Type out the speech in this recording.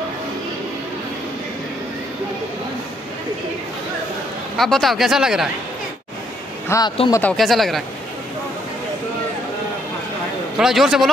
आप बताओ कैसा लग रहा है? हाँ तुम बताओ कैसा लग रहा है, थोड़ा जोर से बोलो।